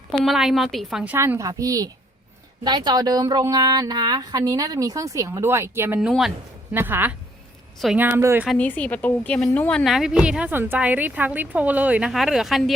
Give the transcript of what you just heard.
พวงมาลัย multifunction ค่ะพี่ ได้จอเดิมโรงงานนะคะ คันนี้น่าจะมีเครื่องเสียงมาด้วย เกียร์ manual นะคะ สวยงามเลยคันนี้ 4 ประตูเกียร์ manual นะพี่ๆ ถ้าสนใจรีบทักรีบโทรเลยนะคะ เหลือคันเดียว